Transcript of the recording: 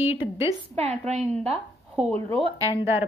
Repeat this pattern in the whole row and the